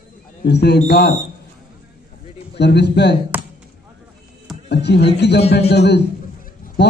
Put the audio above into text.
फिर से एक बार सर्विस पे अच्छी हल्की jump and service.